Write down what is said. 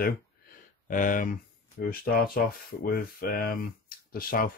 We'll start off with the South.